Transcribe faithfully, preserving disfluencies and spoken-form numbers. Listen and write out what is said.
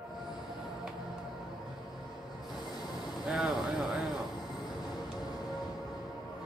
Ow, ow, ow.